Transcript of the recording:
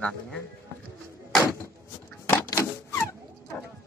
Nhé.